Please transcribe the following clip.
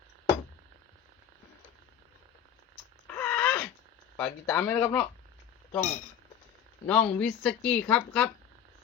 ฝากติดตามด้วยนะครับเนาะ ช่อง น้องวิสกี้ครับครับ